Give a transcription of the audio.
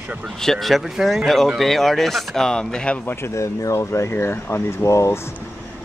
Shepard Fairey? The Obey artist. They have a bunch of the murals right here on these walls.